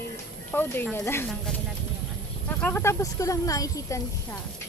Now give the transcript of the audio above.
Powder niya lang. Tanggalin natin yung ano. Kakatapos ko lang nakikitan siya.